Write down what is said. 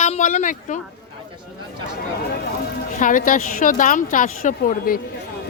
দাম বলো না একটু। 450 দাম, 400 পড়বে।